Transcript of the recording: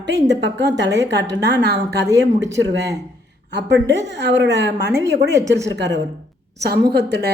இந்த பக்கம் தலையை காட்டுனா நான் அவன் கதையை முடிச்சிருவேன் அப்படின்ட்டு அவரோட மனைவியை கூட எச்சரிச்சிருக்கார் அவர். சமூகத்தில்.